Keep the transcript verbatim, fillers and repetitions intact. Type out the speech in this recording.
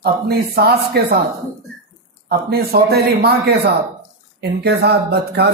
अपनी सास के साथ, अपनी सौतेली माँ के साथ, इनके साथ बदकारी।